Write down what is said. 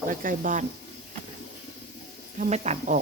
ไว้ใกล้บ้าน ถ้าไม่ตัดออก